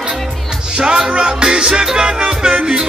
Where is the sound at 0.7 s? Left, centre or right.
Right.